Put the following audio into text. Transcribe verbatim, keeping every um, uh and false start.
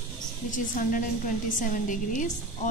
which is one hundred twenty-seven degrees.